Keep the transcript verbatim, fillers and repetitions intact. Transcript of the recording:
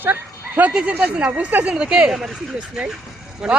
সত্যি চিনতেছি না, বুঝতেছি না তো কে। আমার চিনিস নাই।